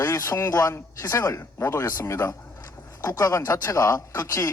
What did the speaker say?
숭고한 희생을 모독했습니다. 국가관 자체가 극히